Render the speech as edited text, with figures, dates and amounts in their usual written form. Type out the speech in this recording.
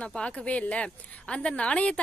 நான் பார்க்கவே இல்லை. அந்த நாணயத்தை